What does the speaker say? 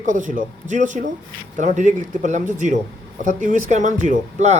কত ছিল? জিরো ছিল। তাহলে আমরা ডিরেক্ট লিখতে পারলাম যে জিরো, অর্থাৎ you square মান জিরো।